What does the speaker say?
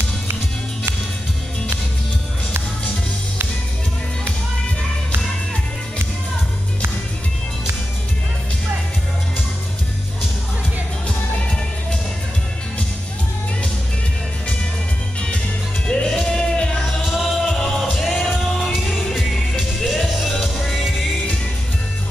Yeah, I thought all day long you'd be success free.